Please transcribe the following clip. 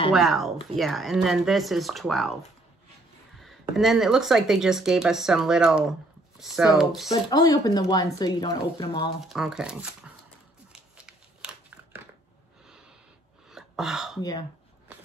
12, yeah. And then this is 12. And then it looks like they just gave us some little soaps. But only open the one so you don't open them all. Okay. Oh. Yeah.